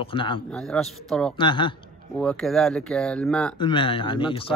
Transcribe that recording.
نعم. رصف الطرق. وكذلك الماء. الماء يعني. المنطقة.